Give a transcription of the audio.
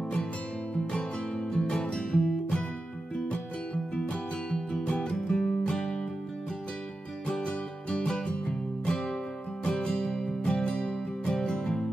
(no speech)